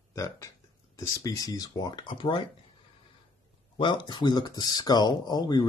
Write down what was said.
that the species walked upright? Well, if we look at the skull, all we